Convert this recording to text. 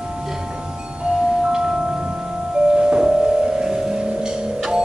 (no speech)